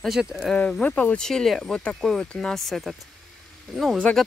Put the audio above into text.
Значит, мы получили вот такой вот у нас этот, ну, заготовку.